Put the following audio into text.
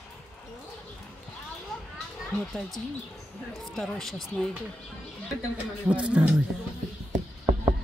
Вот один, второй сейчас найду. Вот второй.